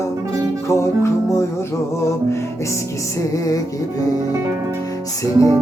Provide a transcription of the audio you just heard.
Korkmuyorum eskisi gibi. Senin.